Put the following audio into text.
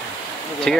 ঠিক।